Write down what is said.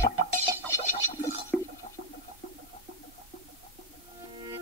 (no speech)